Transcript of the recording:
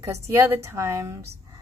Because the other times,